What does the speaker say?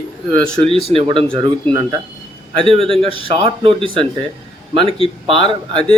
Solution ఇవ్వడం జరుగుతుందంట. అదేవిధంగా షార్ట్ నోటీస్ అంటే మనకి అదే.